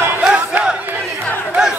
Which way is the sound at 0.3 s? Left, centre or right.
Centre.